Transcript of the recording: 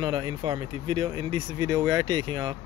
Another informative video. In this video we are taking a